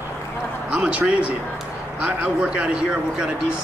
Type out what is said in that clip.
I'm a transient. I work out of here, I work out of DC.